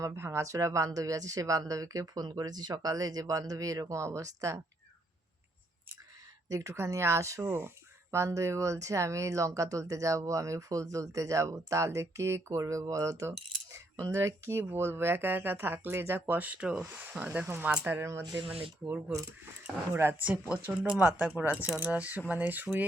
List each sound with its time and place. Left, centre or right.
0.0 s speech: right
2.3 s speech: right
6.5 s speech: right
7.4 s speech: right
8.1 s speech: right; by 17.2 s centre
17.8 s speech: right
20.5 s speech: centre